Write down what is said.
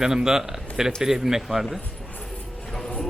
Planımda teleferiğe binmek vardı.